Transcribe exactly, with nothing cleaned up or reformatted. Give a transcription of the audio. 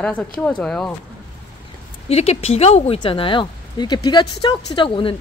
알아서 키워줘요. 이렇게 비가 오고 있잖아요. 이렇게 비가 추적추적 오는.